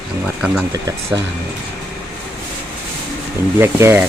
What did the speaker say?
ทางวัดกำลังจะจัดสร้าง เป็นเบี้ยแก้